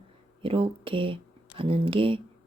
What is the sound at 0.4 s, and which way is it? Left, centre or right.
Speech, centre.